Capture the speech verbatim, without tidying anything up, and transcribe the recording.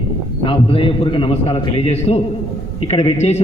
నా హృదయపూర్వక నమస్కారాలు తెలియజేస్తూ, ఇక్కడ విచ్చేసిన.